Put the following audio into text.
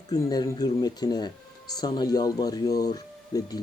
Günlerin hürmetine sana yalvarıyor ve.